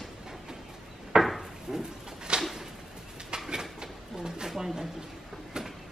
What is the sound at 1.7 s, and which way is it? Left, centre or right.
Bird, centre.